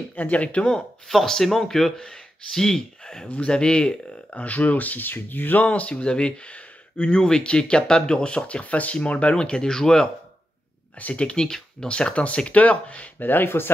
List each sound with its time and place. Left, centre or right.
0.1 s speech: left
0.7 s speech: centre; by 5.6 s left
5.6 s speech: left
6.0 s speech: left
9.4 s speech: centre
11.0 s speech: left
11.2 s speech: centre
11.9 s speech: left
13.2 s speech: left